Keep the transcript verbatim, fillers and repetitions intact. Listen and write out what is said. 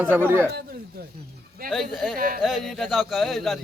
এই এই এটা যাও এই।